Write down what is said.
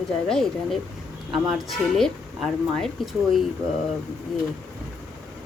জায়গায়। এখানে আমার ছেলের আর মায়ের কিছু ওই ইয়ে।